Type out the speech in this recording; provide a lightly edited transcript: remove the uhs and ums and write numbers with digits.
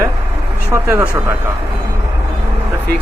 1700 টাকা। ফিক্স।